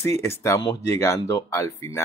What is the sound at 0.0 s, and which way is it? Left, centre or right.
Speech, centre.